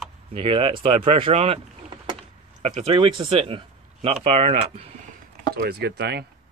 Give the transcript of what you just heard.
You hear that? It still had pressure on it. After 3 weeks of sitting, not firing up. It's always a good thing.